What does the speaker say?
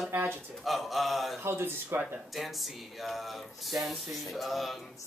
An adjective. Oh, How do you describe that? Dancy. Dancy.